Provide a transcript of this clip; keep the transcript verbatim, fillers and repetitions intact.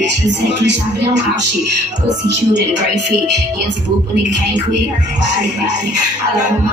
He take me shopping, don't call shit. Pussy cute and a great fit. Yes, boop, a nigga can't quit. Body, body. I love my.